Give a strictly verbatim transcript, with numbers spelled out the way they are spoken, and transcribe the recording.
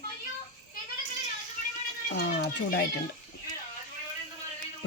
ആ, ചൂടായിട്ടുണ്ട്.